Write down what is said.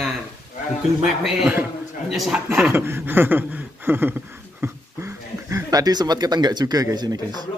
Google Map menyesatkan. Tadi sempat kita nggak juga guys ini guys.